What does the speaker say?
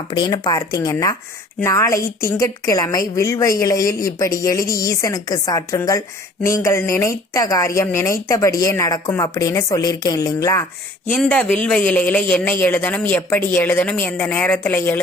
அப்படின்னு பார்த்தீங்கன்னா, நாளை திங்கட்கிழமை வில்வ இலையில் இப்படி எழுதி ஈசனுக்கு சாற்றுங்கள், நீங்கள் நினைத்த காரியம் நினைத்தபடியே நடக்கும் அப்படின்னு சொல்லியிருக்கேன் இல்லைங்களா? இந்த வில்வ இலையில என்ன எழுதணும், எப்படி எழுதணும், எந்த நேரத்தில்